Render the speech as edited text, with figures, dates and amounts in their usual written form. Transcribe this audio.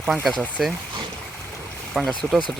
পাঙ্কাশ আছে, পাঙ্কাশ ছোটো ছোটো।